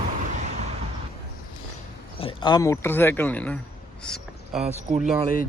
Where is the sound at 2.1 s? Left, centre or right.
Centre.